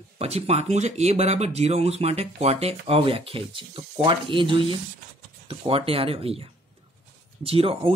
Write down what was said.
પછી પાંચમું છે, એ બરાબર 0 અંશ માટે કોટ એ અવ્યાખ્યાયિત છે. તો કોટ એ જોઈએ તો કોટ એ આ રહ્યો અહીંયા. 0.